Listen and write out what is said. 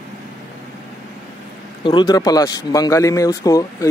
रुद्रपलाश बंगाली में उसको